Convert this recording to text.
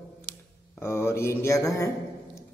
और ये इंडिया का है।